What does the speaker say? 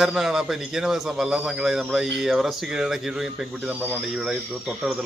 അപ്പോൾ എനിക്ക് തന്നെ വല്ലാത്ത സങ്കടമായി. നമ്മുടെ ഈ എവറസ്റ്റ് കീഴടക്കിയൊരു പെൺകുട്ടി നമ്മുടെ ഇവിടെ തൊട്ടടുത്തുള്ള.